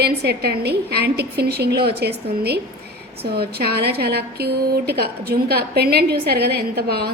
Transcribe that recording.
Set అండి, antique ఫినిషింగ్లో వచ్చేస్తుంది. So చాలా చాలా క్యూట్గా జుమ్కా పెండెంట్ చూసారు కదా ఎంత బాగుంది.